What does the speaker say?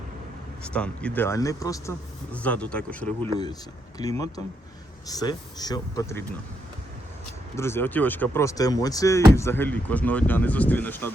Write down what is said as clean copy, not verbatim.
Стан ідеальний просто. Ззаду також регулюється кліматом. Все, що потрібно. Друзі, автівочка просто емоція, і взагалі кожного дня не зустрінеш на